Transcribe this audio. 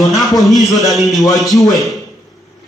Wazionapo hizo dalili wajue.